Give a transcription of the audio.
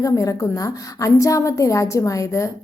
ഇറക്കുന്ന അഞ്ചാമത്തെ രാജ്യമായത്?